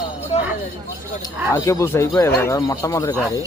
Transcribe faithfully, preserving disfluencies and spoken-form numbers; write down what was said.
RK bulls అయిపోయాయి brother, మొట్టమొదటి కాడి.